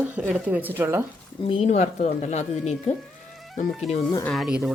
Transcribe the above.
എടുത്ത് വെച്ചിട്ടുള്ള മീൻ വറുത്തതുണ്ടല്ലോ, അത് ഇതിലേക്ക് നമുക്കിനി ഒന്ന് ആഡ് ചെയ്ത് കൊടുക്കാം.